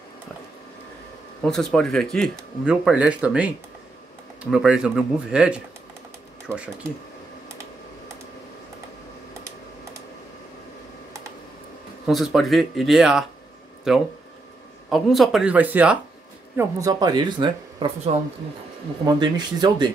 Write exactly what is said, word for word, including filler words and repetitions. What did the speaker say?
Como vocês podem ver aqui, o meu Parled também, o meu Parled não, o meu Move Head, deixa eu achar aqui. Como vocês podem ver, ele é A. Então, alguns aparelhos vai ser A e alguns aparelhos, né, para funcionar no, no, no comando D M X é o D.